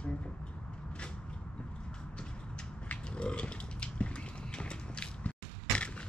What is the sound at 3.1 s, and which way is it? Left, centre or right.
Pig, left.